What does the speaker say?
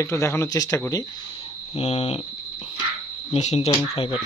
একটু দেখানোর চেষ্টা করি মেশিনটা এবং ফাইবার।